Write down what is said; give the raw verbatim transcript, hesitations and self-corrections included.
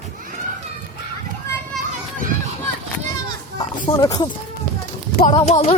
Amına koyayım. Paramı alır.